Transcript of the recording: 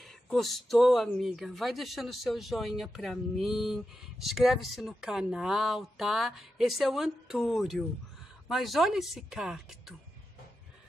Gostou, amiga? Vai deixando seu joinha pra mim, inscreve-se no canal, tá? Esse é o antúrio. Mas olha esse cacto.